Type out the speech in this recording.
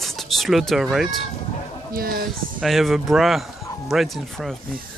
Slaughter, right? Yes. I have a bra right in front of me.